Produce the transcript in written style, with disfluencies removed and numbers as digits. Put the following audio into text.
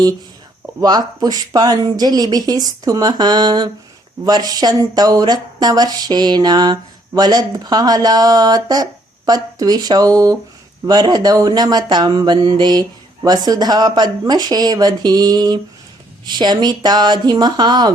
वाक्पुष्पाञ्जलिभिः स्तुमः। वर्षन्तौ रत्नवर्षेण वलद्भालातपत्विषौ वरदौ नमतां वन्दे वसुधा पद्मशेवधी। शमिताधिमहा।